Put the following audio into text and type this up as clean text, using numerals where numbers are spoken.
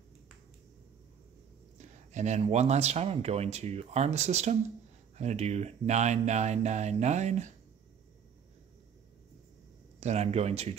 And then one last time, I'm going to arm the system. I'm going to do 9999. Then I'm going to